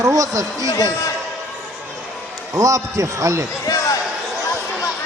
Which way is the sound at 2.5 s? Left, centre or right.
Right.